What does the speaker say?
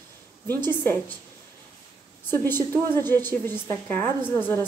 27. Substitua os adjetivos destacados nas orações.